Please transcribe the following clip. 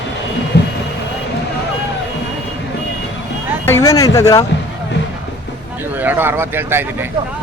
ಇವೇನು ಹೇಳ್ತಾ ಇದ್ದೀರಾ? ಇವು 2.60 ಹೇಳ್ತಾ ಇದ್ದೀನಿ.